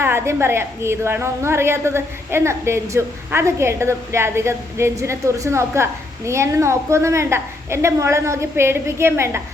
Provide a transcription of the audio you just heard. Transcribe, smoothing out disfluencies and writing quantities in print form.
ആദ്യം പറയാം, ഗീതുവാണ് ഒന്നും അറിയാത്തത് എന്ന് രഞ്ജു. അത് കേട്ടതും രാധിക രഞ്ജുവിനെ തുറച്ചു നോക്കുക. നീ എന്നെ നോക്കുകയൊന്നും വേണ്ട, എന്റെ മോളെ നോക്കി പേടിപ്പിക്കുകയും വേണ്ട.